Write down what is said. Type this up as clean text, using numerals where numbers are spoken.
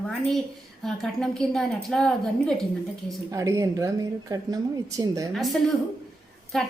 వాణ్ణి కట్నం కింద అని అట్లా గన్ని పెట్టిందంట కేసులు. అడిగినరా మీరు కట్నము ఇచ్చిందా? అసలు?